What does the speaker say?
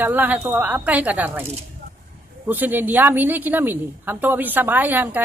चलना है तो आप काहे का डर रही? कुछ न्याय मिली कि ना मिली? हम तो अभी सब आए हैं, हम।